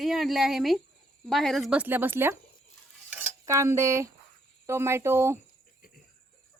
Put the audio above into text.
हे आणले आहे मी बाहेरच बसल्या बसल्या. कांदे, टोमॅटो.